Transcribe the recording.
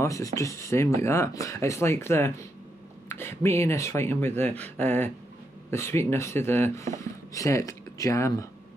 It's just the same like that. It's like the meatiness fighting with the sweetness of the set jam.